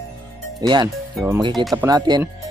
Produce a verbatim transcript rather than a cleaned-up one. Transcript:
Ayan, so makikita po natin.